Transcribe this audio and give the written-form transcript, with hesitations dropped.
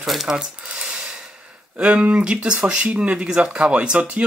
Trade Cards. Gibt es verschiedene, wie gesagt, Cover. Ich sortiere